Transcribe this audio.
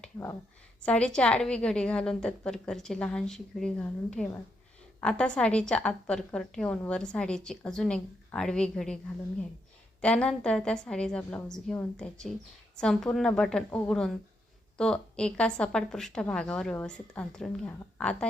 ठेवावा. साडीची आडवी घडी घालून त्यात परकरची लहानशी घडी घालून ठेवावी. आता साडीच्या आत परकर ठेवून वर साडीची अजून एक आडवी घडी घालून घ्यावी. त्यानंतर त्या साडीचा ब्लाऊज घेऊन त्याची संपूर्ण बटन उघडून तो एका सपाट पृष्ठभागावर व्यवस्थित अंथरून घ्यावा. आता.